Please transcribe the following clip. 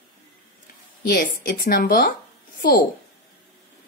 Yes, it's number 4.